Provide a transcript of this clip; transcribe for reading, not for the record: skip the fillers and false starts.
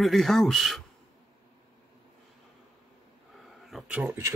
Pretty house. Not totally.